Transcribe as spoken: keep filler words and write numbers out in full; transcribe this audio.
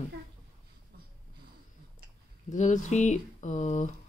These are the three uh,